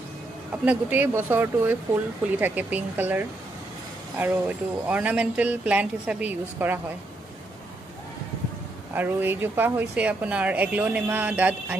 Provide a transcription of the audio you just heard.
আপোনাৰ গোটেই বছৰটো এই ফুল ফুলি থাকে, পিংক কালাৰ, আৰু এইটো অৰ্নামেণ্টেল প্লেণ্ট হিচাপে ইউজ কৰা হয়। আৰু এইজোপা হৈছে আপোনাৰ এগ্ল'নেমা দাঁত।